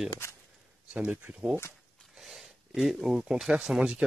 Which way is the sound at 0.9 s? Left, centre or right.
Centre.